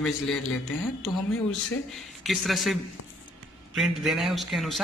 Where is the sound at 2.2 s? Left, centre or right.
Centre.